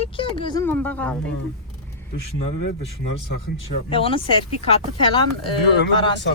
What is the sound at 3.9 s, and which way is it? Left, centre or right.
Speech, centre.